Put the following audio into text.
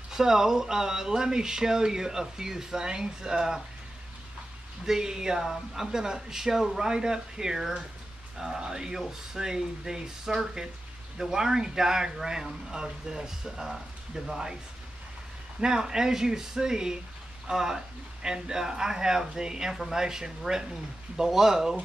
So let me show you a few things. I'm going to show right up here, you'll see the circuit, the wiring diagram of this device. Now, as you see, and I have the information written below.